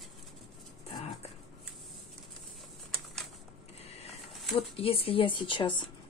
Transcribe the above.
Так. Вот если я сейчас